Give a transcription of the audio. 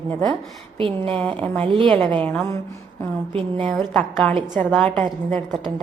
അരിഞ്ഞത്, പിന്നെ മല്ലിയില വേണം, പിന്നെ ഒരു തക്കാളി ചെറുതായിട്ട് അരിഞ്ഞത് എടുത്തിട്ടുണ്ട്.